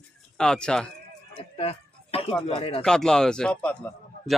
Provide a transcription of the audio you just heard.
আচ্ছা, একটা কাতলা হয়েছে। সব পাতলা।